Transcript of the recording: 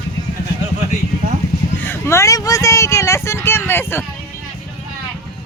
મને પૂછે કે લસણ કેમ વેચો?